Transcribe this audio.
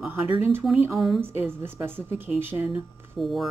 120 ohms is the specification for